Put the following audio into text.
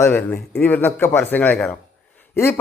വരുന്നത്. ഇനി വരുന്നൊക്കെ പരസ്യങ്ങളെ കാരണം ഈ.